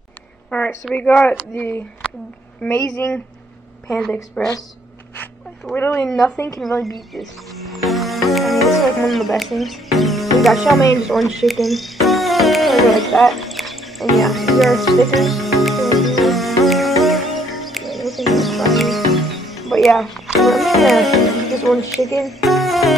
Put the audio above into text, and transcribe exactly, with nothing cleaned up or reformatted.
Alright, so we got the amazing Panda Express. Like, literally nothing can really beat this. I mean, this is like one of the best things. We got chow mein, just orange chicken. I really like that. And yeah, these are stickers. But yeah, I'm gonna eat this orange chicken.